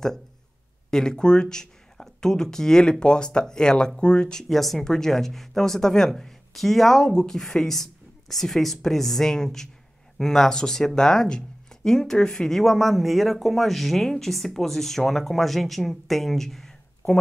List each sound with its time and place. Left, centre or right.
0.8 s speech: centre
4.5 s speech: centre